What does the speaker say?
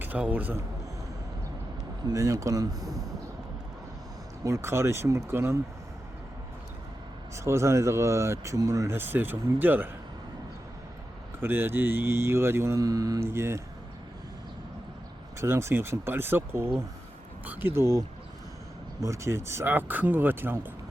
하고. 그래서 내년 거는 올 가을에 심을 거는 서산에다가 주문을 했어요. 종자를. 그래야지 이거 가지고는 이게 저장성이 없으면 빨리 썩고 크기도 뭐 이렇게 싹 큰 것 같진 않고.